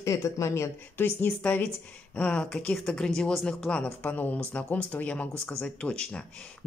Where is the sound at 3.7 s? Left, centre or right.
Left.